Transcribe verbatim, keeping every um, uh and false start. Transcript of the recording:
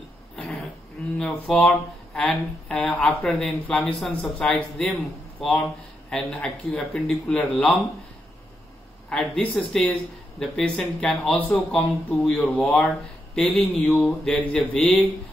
form, and uh, after the inflammation subsides, they form an acute appendicular lump. At this stage, the patient can also come to your ward telling you there is a vague